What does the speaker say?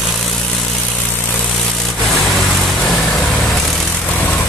(no speech)